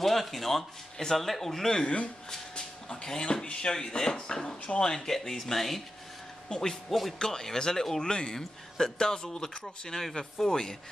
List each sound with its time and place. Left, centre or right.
0.0 s speech: centre
3.1 s speech: centre